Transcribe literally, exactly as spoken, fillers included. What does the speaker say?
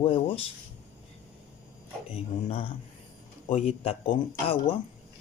Huevos en una ollita con agua.